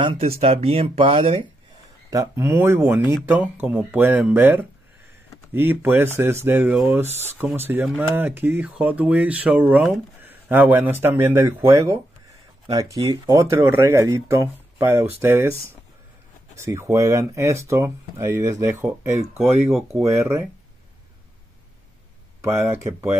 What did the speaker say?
Está bien padre, está muy bonito, como pueden ver. Y pues es de los, ¿cómo se llama aquí? Hot Wheels Showroom. Ah, bueno, es también del juego. Aquí otro regalito para ustedes. Si juegan esto, ahí les dejo el código QR para que puedan.